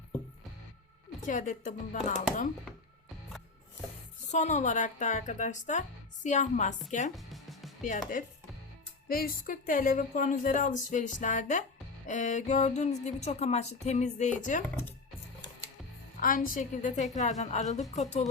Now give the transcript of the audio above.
2 adet de bundan aldım. Son olarak da arkadaşlar siyah maske bir adet. Ve 140 TL ve puan üzeri alışverişlerde gördüğünüz gibi çok amaçlı temizleyici. Aynı şekilde tekrardan Aralık kataloğu.